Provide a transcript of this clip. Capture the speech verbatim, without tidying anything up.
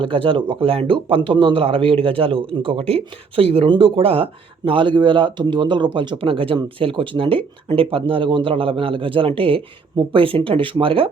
గజాలు ఒక ల్యాండు, పంతొమ్మిది వందల అరవై ఏడు గజాలు ఇంకొకటి. సో ఇవి రెండు కూడా నాలుగు వేల తొమ్మిది వందల రూపాయల చొప్పున గజం సేల్కి వచ్చిందండి. అంటే పద్నాలుగు వందల నలభై నాలుగు గజాలు అంటే ముప్పై సెంట్లు అండి సుమారుగా.